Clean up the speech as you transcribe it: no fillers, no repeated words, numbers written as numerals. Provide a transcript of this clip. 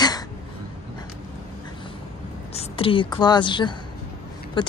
Смотри, класс же. Вот.